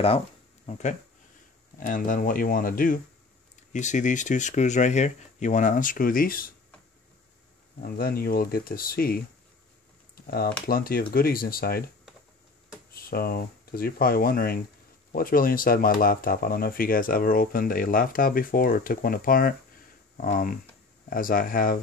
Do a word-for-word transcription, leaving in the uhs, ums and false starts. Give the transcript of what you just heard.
Out. Okay, and then what you want to do, you see these two screws right here, you want to unscrew these, and then you will get to see uh, plenty of goodies inside. So, because you're probably wondering what's really inside my laptop. I don't know if you guys ever opened a laptop before or took one apart, um, as I have.